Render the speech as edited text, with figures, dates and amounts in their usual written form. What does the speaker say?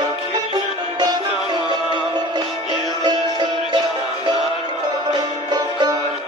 Gökyüzünü tutamam, yıldızları çalanlar var.